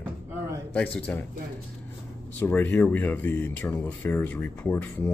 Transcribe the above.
All right. Thanks, Lieutenant. Thanks. So right here we have the Internal Affairs report form.